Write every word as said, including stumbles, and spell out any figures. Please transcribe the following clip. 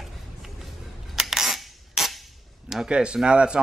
Okay, so now that's